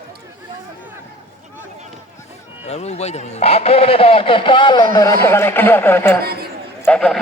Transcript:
আক্রমণে যাওয়ার চেষ্টা, লম্বরে সেখানে ক্লিয়ার করেছেন একজন।